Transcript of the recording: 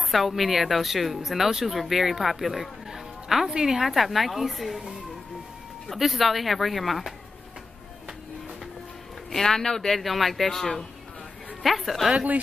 So many of those shoes, and those shoes were very popular. I don't see any high top Nikes. This is all they have right here, Mom. And I know Daddy don't like that shoe. That's an ugly